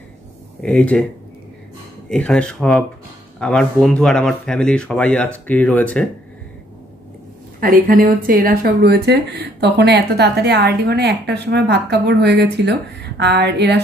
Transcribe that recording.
এই যে এখানে সব আমার বন্ধু আর আমার ফ্যামিলি সবাই আজকে রয়েছে। আর এখানে হচ্ছে এরা সব রয়েছে। তখন এত তাড়াতাড়ি আর্লি মানে 1টার সময় ভাত কাপড় হয়ে গেছিল, আর এরা।